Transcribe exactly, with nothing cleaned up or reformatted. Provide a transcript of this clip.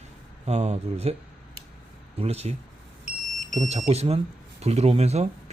하나, 둘, 셋. 눌렀지? 그러면 잡고 있으면 불 들어오면서.